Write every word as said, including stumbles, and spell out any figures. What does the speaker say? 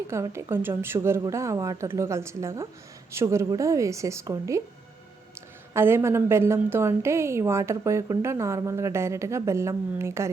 కాబట్టి కొంచెం షుగర్ కూడా ఆ వాటర్లో కలిసేలాగా షుగర్ కూడా వేసేసుకోండి. అదే మనం బెల్లంతో అంటే ఈ వాటర్ పోయకుండా నార్మల్గా డైరెక్ట్గా బెల్లంని కరిగి.